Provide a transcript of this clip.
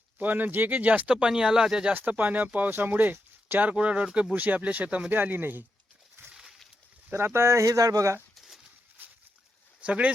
पण जे काही जास्त पाणी आला, त्या जास्त पावसामुळे चार कोडा काही बुरशी आपल्या शेतामध्ये आली नाही. तर आता हे झाड बघा, सगळे.